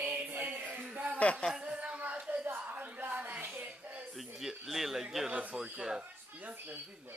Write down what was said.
Det lilla gullepojke. Egentligen vill jag.